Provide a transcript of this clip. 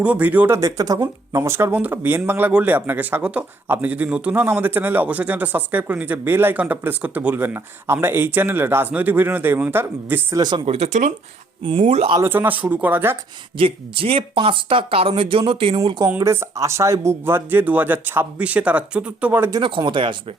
পুরো ভিডিওটা দেখতে থাকুন। নমস্কার বন্ধুরা, বিএন বাংলা গোল্ডে আপনাকে স্বাগত। আপনি যদি নতুন হন আমাদের চ্যানেলে, অবশ্যই চ্যানেলটা সাবস্ক্রাইব করে নিচে বেল আইকনটা প্রেস করতে ভুলবেন না। আমরা এই চ্যানেলে রাজনৈতিক ভিডিও নিতে এবং তার বিশ্লেষণ করি। তো চলুন মূল আলোচনা শুরু করা যাক যে যে পাঁচটা কারণের জন্য তৃণমূল কংগ্রেস আশায় বুক ভাজছে 2026-এ তারা চতুর্থবারের জন্য ক্ষমতায় আসবে।